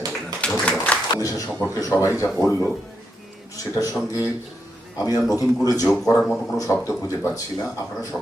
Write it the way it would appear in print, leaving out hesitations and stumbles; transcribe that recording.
ধন্যবাদ। নেশা সম্পর্কে সবাই যা বলল সেটার সঙ্গে আমি আর নতুন করে যোগ করার মতো কোনো শব্দ খুঁজে পাচ্ছি না। আপনারা।